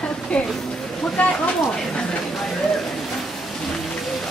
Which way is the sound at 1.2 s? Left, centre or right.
Left.